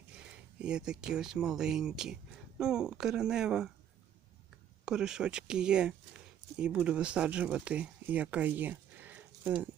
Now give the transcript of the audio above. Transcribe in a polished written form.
Є такі ось маленькі. Ну, коренева, корішочки є, і буду висаджувати, яка є.